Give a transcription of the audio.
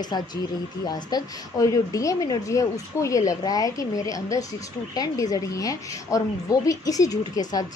साथ जी रही थी आज तक। और जो डीएम एनर्जी है उसको ये लग रहा है कि मेरे अंदर 6 to 10 digit ही हैं और वो भी इसी झूठ के साथ।